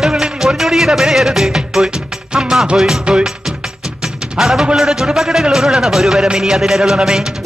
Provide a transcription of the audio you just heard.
ഒരു ഞൊടിയുടെ പിഴയരുത്. ഹോയ് അമ്മ ഹോയ് ഹോയ്. അടവുകളുടെ ചുടുപകിടകൾ ഉരുളണം ഒരു വരമിനി അതിനരുളണമേ.